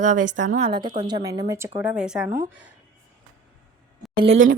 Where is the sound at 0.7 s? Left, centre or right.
Centre.